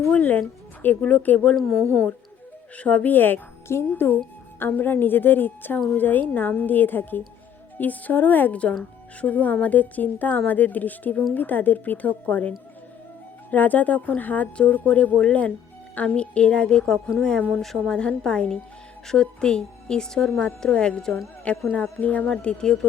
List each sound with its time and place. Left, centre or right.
0.1 s speech: left
1.5 s speech: centre
2.7 s a woman's voice: left
3.7 s a woman's voice: left
14.6 s speech: left; by 17.7 s centre
17.8 s a woman's voice: centre
22.3 s speech: centre